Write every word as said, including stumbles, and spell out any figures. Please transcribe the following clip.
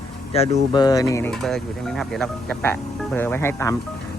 จะดูเบอร์นี่นี่เบอร์อยู่ตรงนี้นะครับ เดี๋ยวเราจะแปะเบอร์ไว้ให้ตาม